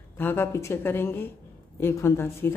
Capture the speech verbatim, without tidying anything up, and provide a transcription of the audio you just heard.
धागा पीछे करेंगे, एक फंदा सीधा।